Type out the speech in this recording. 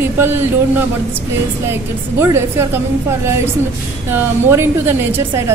People don't know about this place. Like, it's good if you are coming for it's more into the nature side.